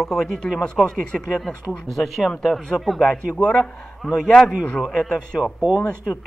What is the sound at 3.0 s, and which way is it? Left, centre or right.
Speech, left.